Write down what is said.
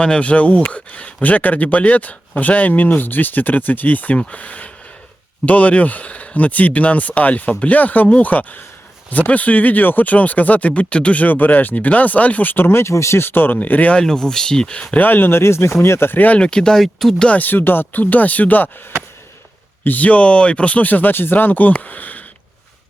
Мене вже ух, вже кардібалет, вже мінус 238 доларів на цій Binance Alpha. Бляха-муха. Записую відео, хочу вам сказати, будьте дуже обережні. Binance Alpha штормить во всі сторони. Реально во всі. Реально на різних монетах. Реально кидають туди-сюди, туди-сюди. Йой, проснувся, значить, зранку.